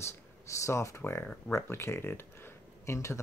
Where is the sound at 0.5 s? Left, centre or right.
Left.